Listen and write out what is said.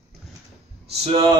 So.